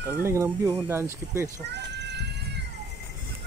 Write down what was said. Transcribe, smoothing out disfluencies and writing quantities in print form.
Galing ng view, landscape guys. Oh.